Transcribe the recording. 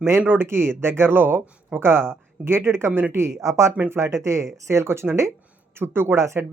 Main రోడ్డుకి దగ్గరలో ఒక gated community apartment flat అయితే సేల్కి వచ్చిందండి. చుట్టూ కూడా సెట్.